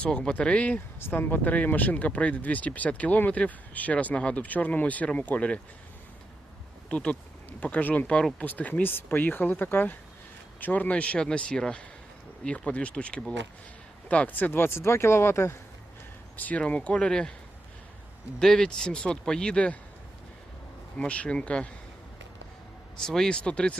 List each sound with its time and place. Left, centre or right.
0.0 s speech: left
0.9 s speech: left
6.9 s speech: left
7.6 s speech: left
10.6 s speech: left
14.5 s speech: left
16.4 s speech: left
18.3 s speech: centre
21.0 s speech: left
23.0 s speech: centre
23.4 s speech: left